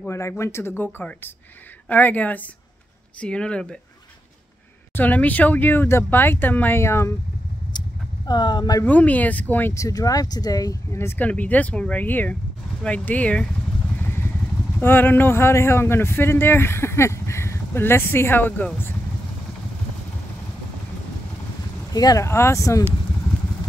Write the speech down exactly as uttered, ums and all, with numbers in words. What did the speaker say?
When I went to the go-karts. All right, guys, see you in a little bit. So let me show you the bike that my um uh, my roomie is going to drive today, and it's gonna be this one right here, right there. Oh, I don't know how the hell I'm gonna fit in there, but let's see how it goes. He got an awesome